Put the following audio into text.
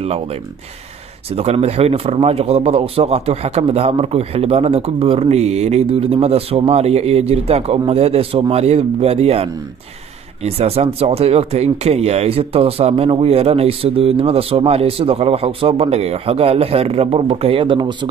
Bilowday. Sidoo kale Madaxweyne Farmaajo qodobada uu soo qaatay waxaa ka mid ahaa markuu xildhibaanadan ku boorinayay inay dowladnimada Soomaaliya iyo jiritaanka ummadeed ee Soomaaliyeed badbaadiyaan. In saasaanta socotay ogtahay in Kenya ay si toos saameyn ugu yeelanayso dowladnimada Soomaaliya. Sidoo kale waxa uu soo bandhigay xogaha la xiriira burburka hay-adda nabad.